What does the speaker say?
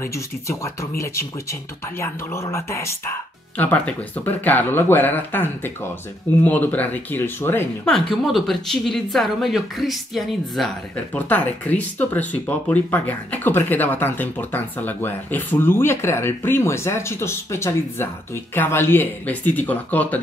Ne giustiziò 4500 tagliando loro la testa. A parte questo, per Carlo la guerra era tante cose, un modo per arricchire il suo regno, ma anche un modo per civilizzare, o meglio cristianizzare, per portare Cristo presso i popoli pagani. Ecco perché dava tanta importanza alla guerra. E fu lui a creare il primo esercito specializzato, i cavalieri, vestiti con la cotta di